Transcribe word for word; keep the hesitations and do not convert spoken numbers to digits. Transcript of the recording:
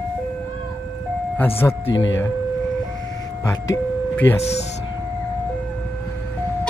Hazard ini ya. Batik bias.